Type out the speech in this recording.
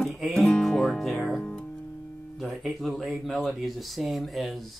The A chord there, the little A melody is the same as